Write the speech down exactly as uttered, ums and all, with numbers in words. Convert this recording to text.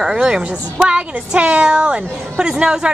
Earlier and was just wagging his tail and put his nose right.